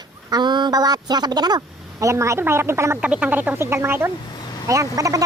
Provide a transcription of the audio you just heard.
Ang bawat sinasabigan ano. Ayan mga idol, mahirap din pala magkabit ng ganitong signal mga idol. Ayan, banda-banda.